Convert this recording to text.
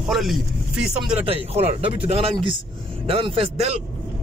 Xoolal lii fii, samedi la tey. Xoolal, d'habitude da nga naan gis, da naan fees del.